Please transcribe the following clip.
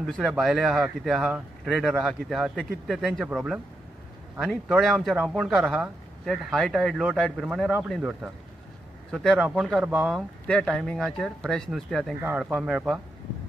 दुसरे भायले आहा, कितें आहा, ट्रेडर आहा, कितें आहा, ते कितें ते तेंचे प्रॉब्लम. आनी थोडे आमचे रांपोणकार आहा, ते हाय टायड लो टायड प्रमाणे रांपणी दवरता. सो ते रांपोणकार भावांक ते टायमिंगाचेर फ्रेश नुस्तें तांकां हाडपाक मेळपा.